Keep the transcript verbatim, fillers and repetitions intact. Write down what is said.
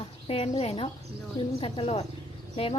แฟนเรื่อยเนาะ โดย อยู่นำกันตลอดแล้วมา